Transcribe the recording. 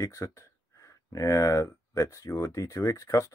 Exit. Now that's your D2X custom.